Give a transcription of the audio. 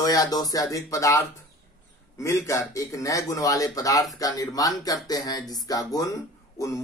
दो या दो से अधिक पदार्थ मिलकर एक नए गुण वाले पदार्थ का निर्माण करते हैं जिसका गुण उन।